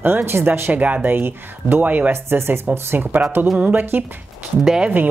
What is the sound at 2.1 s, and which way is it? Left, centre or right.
Speech, right.